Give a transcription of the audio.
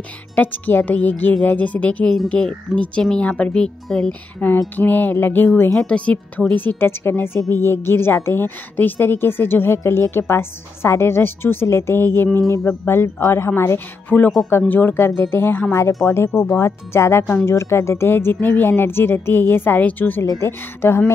Touch किया तो ये गिर गए। जैसे देख रहे हैं इनके नीचे में यहाँ पर भी कीड़े लगे हुए हैं, तो सिर्फ थोड़ी सी टच करने से भी ये गिर जाते हैं। तो इस तरीके से जो है कलिया के पास सारे रस चूस लेते हैं ये मिनी बल्ब और हमारे फूलों को कमज़ोर कर देते हैं, हमारे पौधे को बहुत ज़्यादा कमज़ोर कर देते हैं। जितनी भी एनर्जी रहती है ये सारे चूस लेते हैं। तो हमें।